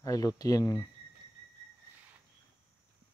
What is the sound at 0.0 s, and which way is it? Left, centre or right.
Speech, left.